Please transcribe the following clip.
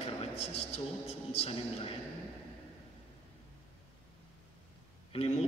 Kreuzestod und seinem Leiden. Eine